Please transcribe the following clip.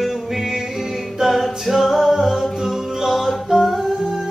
มีแต่เธอตลอดไป